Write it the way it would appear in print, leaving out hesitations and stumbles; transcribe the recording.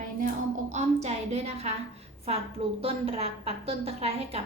ในอ้อมอกอ้อมใจด้วยนะคะ ฝากปลูกต้นรักปักต้นตะไคร้ให้กับ